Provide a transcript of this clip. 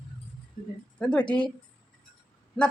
എന്ത് പറ്റി? എന്നാ?